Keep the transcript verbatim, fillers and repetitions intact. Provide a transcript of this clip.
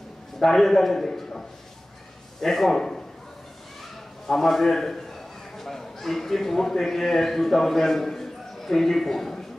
দাঁড়িয়ে দাঁড়িয়ে দেখছিলাম। এখন আমাদের এইটটি ফোর থেকে two thousand twenty four.